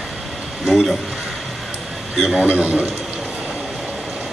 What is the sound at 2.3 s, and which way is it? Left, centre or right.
Speech, right.